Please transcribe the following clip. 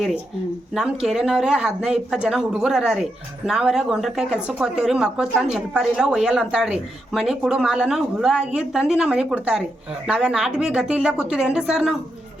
ರೀ ನಮ್ಮ ಕೇರಿನವ್ರೆ 15-20 ಜನ ಹುಡುಗರು ಅರ ರೀ. ನಾವರ ಗೊಂಡ್ರಕಾಯಿ ಕೆಲ್ಸಕ್ಕೆ ಹೋಗ್ತೇವ್ರಿ. ಮಕ್ಕಳು ತಂದು ಹೆಲ್ಪರ್ ಇಲ್ಲ, ಒಯ್ಯಲ್ಲ ಅಂತಾಳ್ರಿ. ಮನೆ ಕೊಡು ಮಾಲನ ಹುಳ ಆಗಿ ತಂದು ನಮ್ಮ ಮನೆ ಕೊಡ್ತಾರ್ರಿ. ನಾವೇ ನಾಟ್ ಬಿ ಗತಿ ಇಲ್ಲ ಕೂತಿದೇನ್ರಿ ಸರ್ ನಾವು.